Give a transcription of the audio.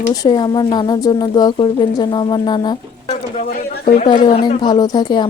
অবশ্যই আমার নানার জন্য দোয়া করবেন যেন আমার নানা ওই পারে অনেক ভালো থাকে।